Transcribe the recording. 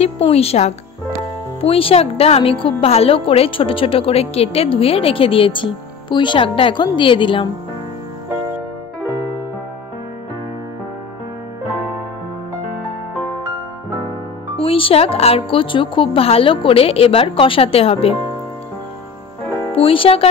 পুঁই শাক। পুঁই শাকটা আমি খুব ভালো করে ছোট ছোট করে কেটে ধুয়ে রেখে দিয়েছি। পুঁই শাকটা এখন দিয়ে দিলাম। পুঁই শাক আর কচু খুব ভালো করে এবার কষাতে হবে। পুঁই শাক।